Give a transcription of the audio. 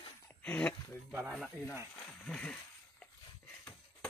Banana ina.